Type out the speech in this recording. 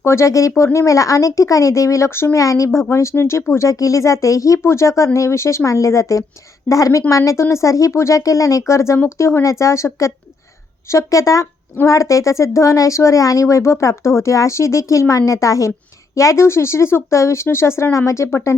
कोजागिरी पौर्णिमेला अनेक ठिकाणी देवी लक्ष्मी आणि भगवान विष्णूंची पूजा केली जाते. ही पूजा करणे विशेष मानले जाते. धार्मिक मान्यतेनुसार ही पूजा केल्याने कर्जमुक्ती होण्याचा शक्यता वाढते, तसेच धन, ऐश्वर आणि वैभव प्राप्त होते अशी देखील मान्यता आहे. या दिवशी श्रीसुक्त, विष्णू सहस्त्रनामाचे पठण.